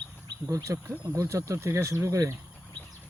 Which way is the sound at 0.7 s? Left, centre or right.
Right.